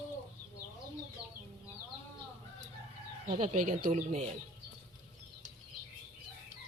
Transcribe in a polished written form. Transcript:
Wow, mabango na. At may tulog na yan.